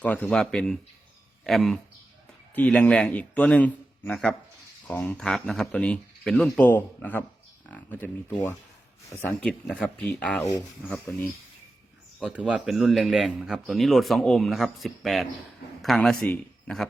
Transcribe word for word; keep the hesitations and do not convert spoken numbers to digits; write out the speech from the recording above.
ก็ถือว่าเป็น แอมป์ ที่แรงๆอีกตัวหนึ่งนะครับของทาร์ปนะครับตัวนี้เป็นรุ่น Pro นะครับอ่าก็จะมีตัวภาษาอังกฤษนะครับ P R O นะครับตัวนี้ ก็ถือว่าเป็นรุ่นแรงๆนะครับ ตัวนี้โหลด สอง โอห์มนะครับ สิบแปด ข้างละ สี่ นะครับ